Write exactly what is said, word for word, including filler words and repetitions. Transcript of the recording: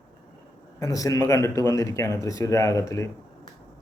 എന്ന സിനിമ കണ്ടിട്ട് വന്നിരിക്കുകയാണ് തൃശ്ശൂർ രാഗത്തിൽ.